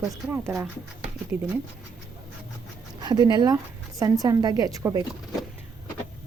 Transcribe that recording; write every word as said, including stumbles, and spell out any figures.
ಅದಕ್ಕೋಸ್ಕರ ಆ ಥರ ಇಟ್ಟಿದ್ದೀನಿ. ಅದನ್ನೆಲ್ಲ ಸಣ್ಣ ಸಣ್ಣದಾಗಿ ಹಚ್ಕೋಬೇಕು.